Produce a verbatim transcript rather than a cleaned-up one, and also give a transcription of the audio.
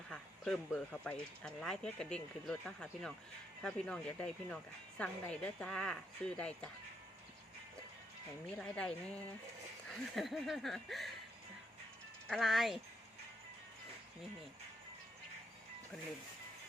ค่ะ เพิ่มเบอร์เข้าไปอันไลน์เพจกระเด้งขึ้นรถนะคะพี่น้อง ถ้าพี่น้องอยากได้พี่น้องก็สั่งได้เด้อจ้า ซื้อได้จ้ะ ให้มีรายได้แน่ อะไร นี่นี่ คนเล่น